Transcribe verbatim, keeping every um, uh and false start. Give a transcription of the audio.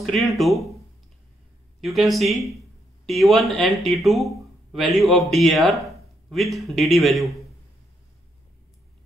Screen two, you can see T one and T two value of D A R with D D value.